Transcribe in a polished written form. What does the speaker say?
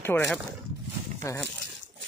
โชว์เลยครับ นะครับ